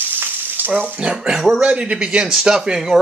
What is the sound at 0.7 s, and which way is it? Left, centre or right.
Speech, right.